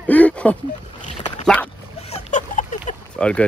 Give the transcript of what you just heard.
Lan! Arkadaşlar.